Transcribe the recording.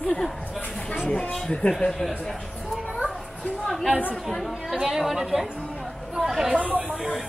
That's okay. So can I want to try?